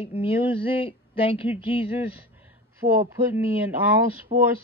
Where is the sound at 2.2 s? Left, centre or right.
Centre.